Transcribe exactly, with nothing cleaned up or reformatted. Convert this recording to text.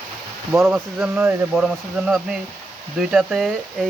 বড় মাছের জন্য, এই যে বড় মাছের জন্য আপনি দুইটাতে এই।